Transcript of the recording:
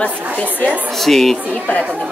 Especias. Sí. Sí, para condimentar.